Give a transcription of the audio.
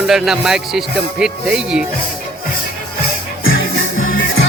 મંડળના Mike system fit થઈ ગઈ.